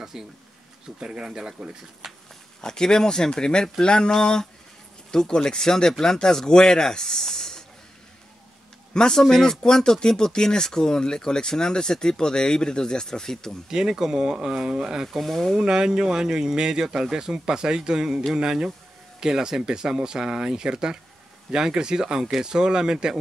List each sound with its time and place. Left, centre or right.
0.0 s a sound: centre
0.9 s speech: centre
2.0 s a sound: centre
2.6 s speech: centre
3.8 s mantra: left
5.1 s speech: centre
8.9 s speech: centre
13.7 s speech: centre
15.1 s speech: centre
15.5 s speech: centre